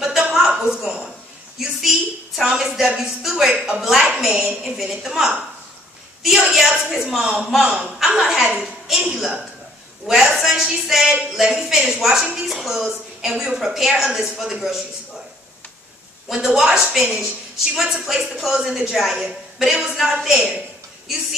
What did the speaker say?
But the mop was gone. You see, Thomas W. Stewart, a black man, invented the mop. Theo yelled to his mom, "Mom, I'm not having any luck." "Well, son," she said, "let me finish washing these clothes and we will prepare a list for the grocery store." When the wash finished, she went to place the clothes in the dryer, but it was not there. You see,